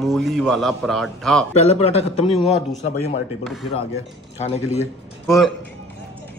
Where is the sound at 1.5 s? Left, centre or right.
Left.